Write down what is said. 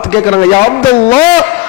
கேட்கறாங்க, யா அப்துல்லாஹ்,